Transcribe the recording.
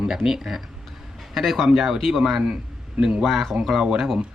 แบบนี้นะฮะ ให้ได้ความยาวอยู่ที่ประมาณ 1 วาของเรานะครับผม